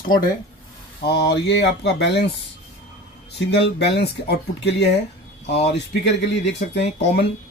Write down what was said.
Cord है और ये आपका balance, signal balance के आउटपुट के लिए है। और स्पीकर के लिए देख सकते हैं कॉमन।